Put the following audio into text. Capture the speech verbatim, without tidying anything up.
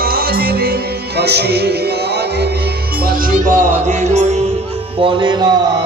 বাজে রে বাঁশি বাজে রে বাঁশি বাজে রই বলে না।